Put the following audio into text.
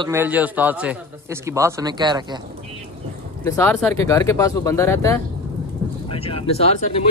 मिल जाए उस्ताद से, इसकी बात सुने क्या रखे। निसार सर के घर के पास वो बंदा रहता है। निसार सर ने।